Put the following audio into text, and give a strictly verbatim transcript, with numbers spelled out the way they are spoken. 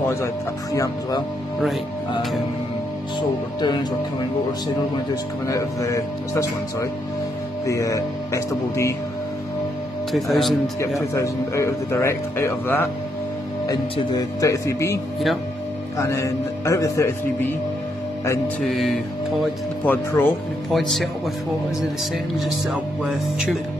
Pod's a, a preamp as well. Right. Um, okay. So what we're doing is we're coming, what we're saying we're going to do is coming out of the, it's this one, sorry, the uh, S D D two thousand. Um, yep, yeah. two thousand, out of the direct, out of that, into the thirty-three B. Yeah. And then out of the thirty-three B into Pod. The Pod Pro. The Pod set up with what is it, the settings? Just set up with tube.